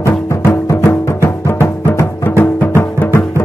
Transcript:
(no speech)